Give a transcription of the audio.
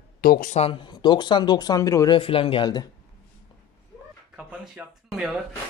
90 90 91 euro falan geldi. Kapanış yaptırmıyorlar.